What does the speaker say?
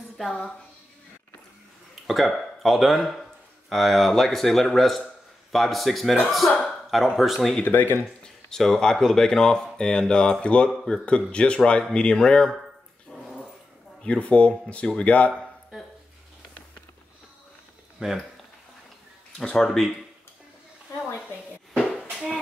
Bella. Okay, all done. Like I say, let it rest 5 to 6 minutes. I don't personally eat the bacon, so I peel the bacon off, and if you look, we're cooked just right, medium rare. Beautiful. Let's see what we got. Man, that's hard to beat. I don't like bacon.